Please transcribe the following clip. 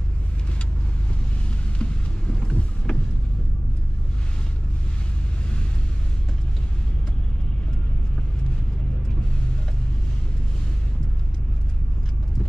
(no speech)